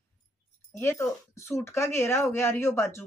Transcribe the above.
ये तो सूट का घेरा हो गया और यो बाजू।